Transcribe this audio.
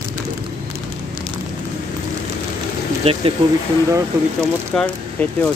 দেখতে খুবই সুন্দর, খুবই চমৎকার, খেতেও।